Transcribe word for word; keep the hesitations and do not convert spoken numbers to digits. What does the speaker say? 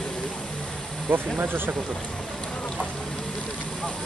Vos filmás, yo saco fotos.